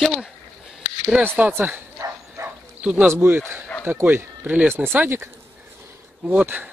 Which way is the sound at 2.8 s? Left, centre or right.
Centre.